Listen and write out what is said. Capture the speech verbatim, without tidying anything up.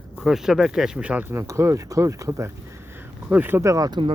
Köstebek geçmiş altından. Köz, köz köpek. Köz köpek altından.